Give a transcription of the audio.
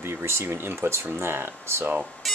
Be receiving inputs from that. So.